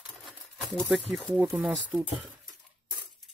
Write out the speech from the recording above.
Вот таких вот у нас тут.